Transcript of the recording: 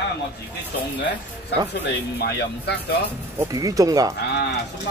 我自己種嘅，生出嚟唔賣又唔得咗。我自己種㗎。啊。